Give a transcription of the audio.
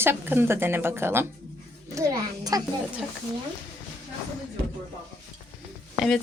Şapkanı da dene bakalım. Dur anne. Tak tak. Evet.